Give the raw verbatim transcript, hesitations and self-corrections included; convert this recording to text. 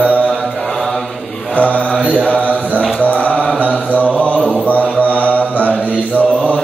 ตังอิทายาสกาลโสอุปกาปติโส